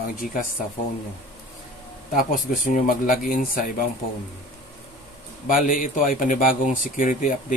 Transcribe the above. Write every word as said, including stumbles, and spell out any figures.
Ang GCash sa phone nyo. Tapos gusto nyo mag-login sa ibang phone. Bali, ito ay panibagong security update.